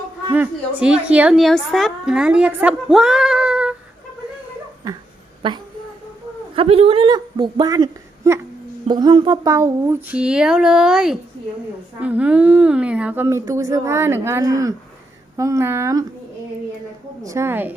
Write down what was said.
สีเขียวเหนียวซับนะเรียกซับว้า อ่ะไป เข้าไปดูเลยเลยบุกบ้านเนี่ยบุกห้องพ่อเปาหูเขียวเลย เขียวเหนียวซับ อือหือนี่นะก็มีตู้เสื้อผ้าหนึ่งอัน ห้องน้ำ มีแอร์มีอะไรครบหมด ใช่